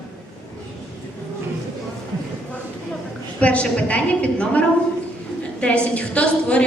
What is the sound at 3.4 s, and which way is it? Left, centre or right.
A woman's voice, left.